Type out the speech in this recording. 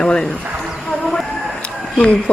ว่าอะไรนะ มึง